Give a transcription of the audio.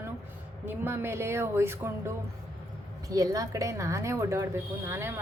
ನಿಮ್ಮ ಮೇಲೆ ವಹಿಸ್ಕೊಂಡು ಎಲ್ಲ ಕಡೆ ನಾನೇ ಓಡಾಡಬೇಕು, ನಾನೇ.